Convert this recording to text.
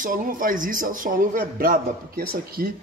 Sua luva faz isso, a sua luva é braba, porque essa aqui